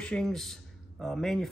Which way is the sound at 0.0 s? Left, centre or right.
Centre.